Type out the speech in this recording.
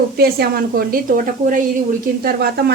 ఉప్పు వేసామనుకోండి, తోటకూర ఇది ఉడికిన తర్వాత.